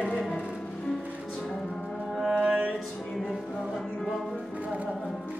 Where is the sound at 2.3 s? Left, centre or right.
Right.